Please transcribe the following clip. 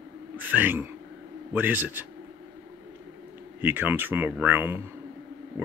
Thing. What is it? He comes from a realm.